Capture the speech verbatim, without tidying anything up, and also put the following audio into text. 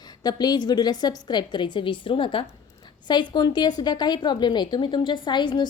तर प्लीज व्हिडिओला सबस्क्राईब करायचं विसरू नका. साईज कोणती असू द्या, काही प्रॉब्लेम नाही. तुम्ही तुमच्या साईजनुसार.